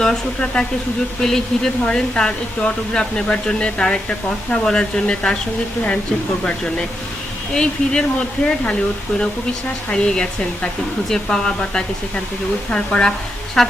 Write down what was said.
দর্শকরা তাকে সুযোগ পেলে ঘিরে ধরেন তার একটু অটোগ্রাফ নেবার জন্যে, তার একটা কথা বলার জন্যে, তার সঙ্গে একটু হ্যান্ডশেক করবার জন্যে। এই ভিড়ের মধ্যে ঢালিউড কুইন অপু বিশ্বাস হারিয়ে গেছেন। তাকে খুঁজে পাওয়া বা তাকে সেখান থেকে উদ্ধার করা।